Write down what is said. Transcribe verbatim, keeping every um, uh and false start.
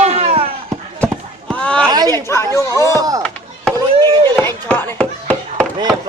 Ai, chọ nhung ô. Tôi nghe cái này anh chọ này.